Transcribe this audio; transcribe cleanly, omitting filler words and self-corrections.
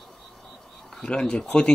그런 이제 코딩.